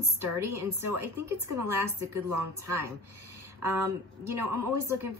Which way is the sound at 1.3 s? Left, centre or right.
Right.